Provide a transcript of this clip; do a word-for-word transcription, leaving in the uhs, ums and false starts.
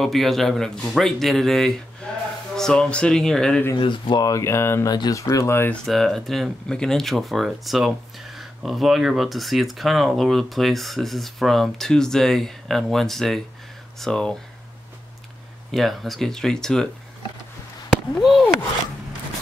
Hope you guys are having a great day today. So I'm sitting here editing this vlog and I just realized that I didn't make an intro for it. So the vlog you're about to see, it's kind of all over the place. This is from Tuesday and Wednesday. So yeah, let's get straight to it. Woo!